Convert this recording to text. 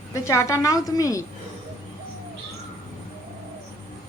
তো চাটা নাও তুমি।